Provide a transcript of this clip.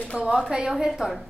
Você coloca e eu retorno.